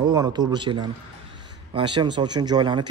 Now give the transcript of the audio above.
Mana to'rtburchaklarni. Mana shu misol uchun joylarni.